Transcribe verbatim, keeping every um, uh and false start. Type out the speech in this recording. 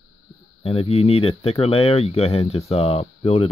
And if you need a thicker layer, you go ahead and just, uh, build it